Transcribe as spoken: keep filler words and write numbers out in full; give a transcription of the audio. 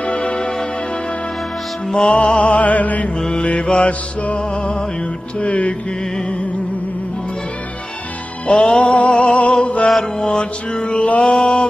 Smiling leave I saw you taking all that once you loved.